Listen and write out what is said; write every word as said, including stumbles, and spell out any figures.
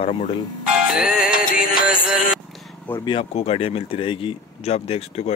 बारह मॉडल और भी आपको गाड़ियाँ मिलती रहेगी जो आप देख सकते हो।